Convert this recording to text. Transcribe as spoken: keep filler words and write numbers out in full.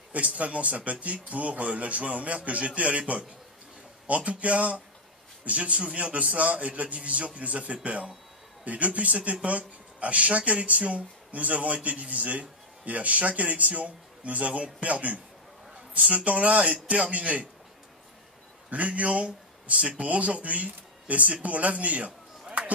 Extrêmement sympathique pour l'adjoint au maire que j'étais à l'époque. En tout cas, j'ai le souvenir de ça et de la division qui nous a fait perdre. Et depuis cette époque, à chaque élection, nous avons été divisés et à chaque élection, nous avons perdu. Ce temps-là est terminé. L'union, c'est pour aujourd'hui et c'est pour l'avenir.